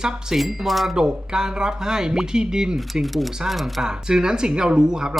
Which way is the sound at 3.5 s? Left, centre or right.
Centre.